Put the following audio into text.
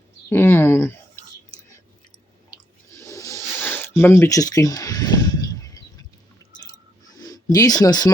Бомбический. Дійсно.